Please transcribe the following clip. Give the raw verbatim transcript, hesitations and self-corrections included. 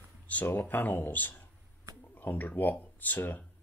Solar panels, hundred watt uh,